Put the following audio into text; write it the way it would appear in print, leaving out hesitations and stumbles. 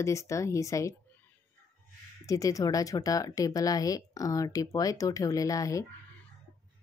दिसतं ही साईड. तिथे थोडा छोटा टेबल आहे, टिपॉय तो ठेवलेला आहे.